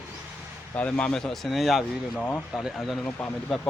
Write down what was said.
ဒါလည်းမှာမယ်ဆိုအဆင်သင့်ရပြီလို့နော်။ဒါလေးအန်ဇောနှလုံးပါမယ်ဒီဘက်။